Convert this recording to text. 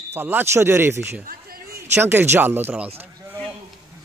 Fallaccio di Orefice. C'è anche il giallo, tra l'altro.